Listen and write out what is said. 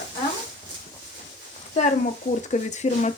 М. Термокуртка від фірми.